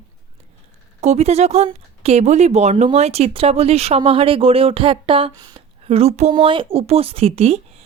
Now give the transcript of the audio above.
কবিতা যখন কেবলই বর্ণময় চিত্রাবলীর সমাহারে গড়ে ওঠা একটা রূপময় উপস্থিতি,